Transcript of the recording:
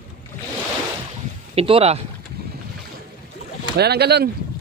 Pintura. Wala nang galon.